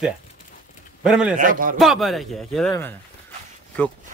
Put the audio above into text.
1 million 8. Bor baraka akalar mana. Ko'k.